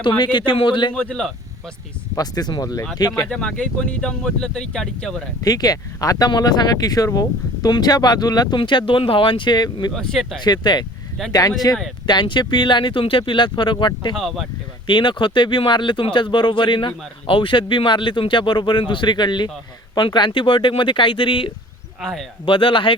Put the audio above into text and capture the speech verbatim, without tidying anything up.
मागे तुम्ही किती जाऊन कोणी मोजले? मोजलं पस्तीस. पस्तीस मोजले. ठीक आहे. आता माझ्या मागेही कोणी जाऊन मोजलं तरी चाळीसच्या वर आहे. ठीक आहे. आता मला सांगा किशोर भाऊ, तुमच्या बाजूला तुमच्या दोन भावांचे मी- अ, शेत आहे. शेत आहे. त्यांचे त्यांच्यामध्ये नाही आहेत. त्यांचे पिल आणि तुमच्या पिलात फरक वाटते? हा, वाटते वाटते. तिनं खते बी मारले तुमच्याच बरोबरीनं, औषध बी मारली. औषध बी मारली तुमच्या बरोबरीनं हा. दुसरीकडली, हा, हा. पण क्रांती बायोटेकमध्ये काहीतरी आहे. बदल आहे.